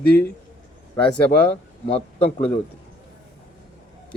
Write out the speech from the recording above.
ఇది రాజ్యసభ మొత్తం క్లోజ్ అవుతుంది.